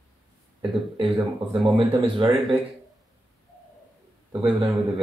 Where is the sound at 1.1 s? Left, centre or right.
Centre.